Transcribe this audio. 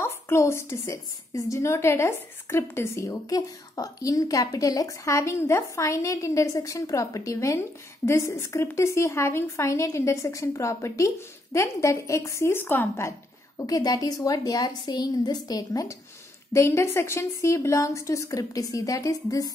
Of closed sets is denoted as script C, okay, in capital X, having the finite intersection property. When this script C having finite intersection property, then that X is compact. Okay, that is what they are saying in this statement. The intersection C belongs to script C, that is this.